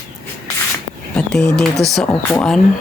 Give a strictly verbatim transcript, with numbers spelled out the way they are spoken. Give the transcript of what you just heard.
Pati dito sa upuan.